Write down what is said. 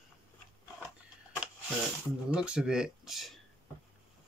But from the looks of it,